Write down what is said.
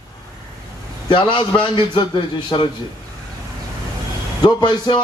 त्यालाच बँक इज्जत द्यायची शरदजी. जो पैसे.